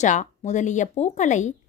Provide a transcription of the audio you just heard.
முதலிய பூக்களை.